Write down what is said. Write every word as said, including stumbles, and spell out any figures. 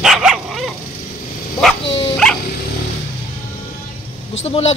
Bakit? Gusto mo lagi